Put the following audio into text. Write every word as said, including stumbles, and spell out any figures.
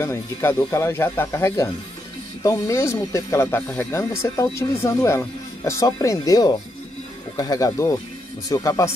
O indicador que ela já está carregando. Então, mesmo o tempo que ela está carregando, você está utilizando ela. É só prender, ó, o carregador no seu capacete.